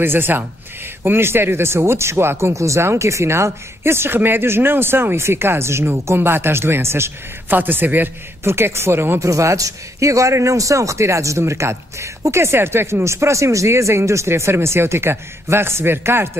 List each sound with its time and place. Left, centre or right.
0.0 s a man's voice: right
2.5 s a man's voice: right
7.5 s a man's voice: right
8.5 s a man's voice: right
9.2 s a man's voice: right